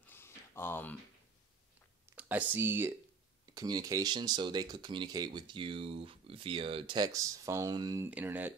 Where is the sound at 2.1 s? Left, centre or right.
Centre.